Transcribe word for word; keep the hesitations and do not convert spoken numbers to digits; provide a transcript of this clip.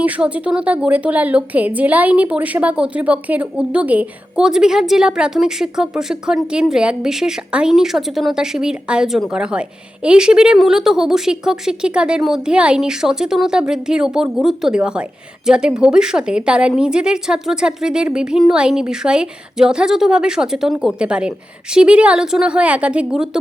সচেতনতা গড়ে তোলার লক্ষ্যে জেলা আইনি পরিষেবা কর্তৃপক্ষের উদ্যোগে কোচবিহার জেলা প্রাথমিক শিক্ষক প্রশিক্ষণ কেন্দ্রে এক বিশেষ আইনি সচেতনতা শিবির আয়োজন করা হয়। এই শিবিরে মূলত হবু শিক্ষক শিক্ষিকাদের মধ্যে আইনি সচেতনতা বৃদ্ধির ওপর গুরুত্ব দেওয়া হয়, যাতে ভবিষ্যতে তারা নিজেদের ছাত্রছাত্রীদের বিভিন্ন আইনি বিষয়ে যথাযথভাবে সচেতন করতে পারেন। শিবিরে আলোচনা হয় একাধিক গুরুত্ব।